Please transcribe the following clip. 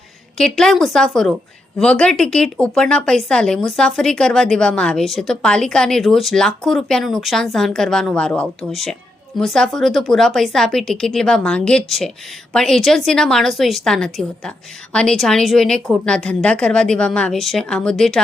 કેટલાય મુસાફરો વગર ટિકિટ ઉપરના પૈસા લઈ મુસાફરી કરવા દેવામાં આવે છે, તો પાલિકાને રોજ લાખો રૂપિયાનું નુકસાન સહન કરવાનો વારો આવતો હશે. મુસાફરો તો પૂરા પૈસા આપી ટિકિટ લેવા માંગે જ છે, પણ એજન્સીના માણસો ઈચ્છતા નથી હોતા અને જાણી જોઈને ખોટના ધંધા કરવા દેવામાં આવે છે. આ મુદ્દે.